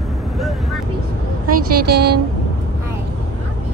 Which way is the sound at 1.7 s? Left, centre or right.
Right.